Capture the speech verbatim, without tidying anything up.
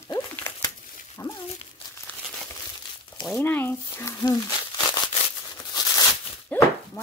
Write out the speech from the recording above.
Ooh, come on. Play nice. Ooh.